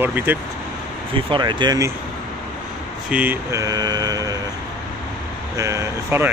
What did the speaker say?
بيتك، وفي فرع تاني في الفرع.